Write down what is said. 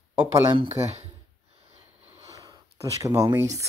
O palemkę. Troszkę mało miejsca.